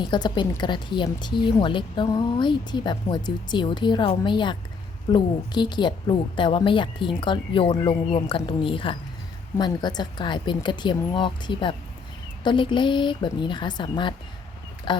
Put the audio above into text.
นี่ก็จะเป็นกระเทียมที่หัวเล็กน้อยที่แบบหัวจิ๋วๆที่เราไม่อยากปลูกขี้เกียจปลูก แต่ว่าไม่อยากทิ้งก็โยนลงรวมกันตรงนี้ค่ะ มันก็จะกลายเป็นกระเทียมงอกที่แบบ ต้นเล็กๆแบบนี้นะคะ สามารถ